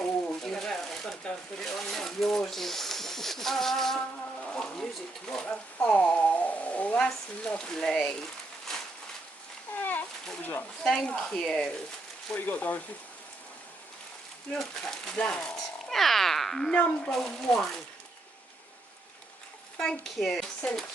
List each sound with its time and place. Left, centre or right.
0.0 s a sound: centre
7.0 s speech: centre
9.7 s a sound: left
10.4 s speech: left
10.8 s speech: centre
12.5 s speech: left
14.5 s speech: centre
19.8 s speech: centre
20.6 s speech: centre